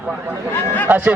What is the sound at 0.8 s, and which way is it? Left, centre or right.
Speech, right.